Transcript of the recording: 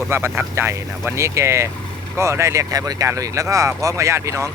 ฏว่าประทับใจนะวันนี้แกก็ได้เรียกใช้บริการเราอีก แล้วก็พร้อมกับญาติพี่น้อง